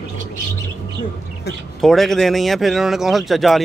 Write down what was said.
थोड़े के देने ही है, फिर इन्होंने कौन सा जाली।